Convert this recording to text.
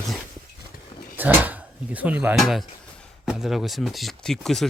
자, 이게 손이 많이 가. 아들하고 있으면 뒤끝을.